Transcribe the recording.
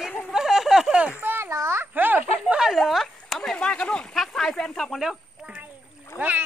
เบอร์เหรอ เฮ้ยฟินเวอร์เหรอเอาไปบ้านกันลูกทักทายแฟนคลับกันเร็ว ไง